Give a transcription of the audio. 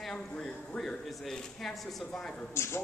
Pam Grier is a cancer survivor who wrote